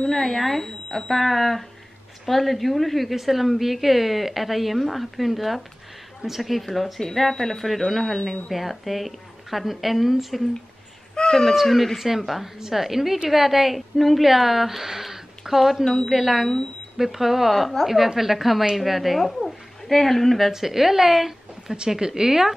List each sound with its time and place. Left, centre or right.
0.0 s speech: centre
11.1 s baby cry: centre
11.5 s speech: centre
20.5 s a woman's voice: centre